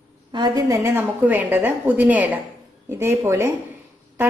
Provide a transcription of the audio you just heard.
ആദ്യം തന്നെ നമുക്ക് വേണ്ടത് പുതിനയില. ഇതേപോലെ.